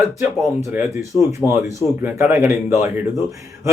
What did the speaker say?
ಪಾಂಸರೆ ಅತಿ ಸೂಕ್ಷ್ಮಾತಿ ಸೂಕ್ಷ್ಮ ಕಣಗಳಿಂದ ಹಿಡಿದು.